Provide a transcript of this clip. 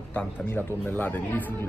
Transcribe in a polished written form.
80.000 tonnellate di rifiuti.